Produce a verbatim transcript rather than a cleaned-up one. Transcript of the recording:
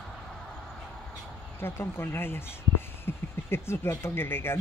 Ratón con rayas. Es un ratón elegante.